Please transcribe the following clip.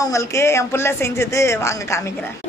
உங்களுக்கு என் புள்ள செஞ்சது வாங்க காமிக்கிறேன்.